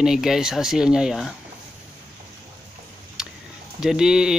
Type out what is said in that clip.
Ini guys hasilnya ya. Jadi